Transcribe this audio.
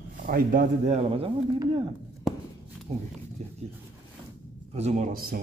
A idade dela, mas é uma Bíblia. Vamos ver o que tem aqui. Fazer uma oração.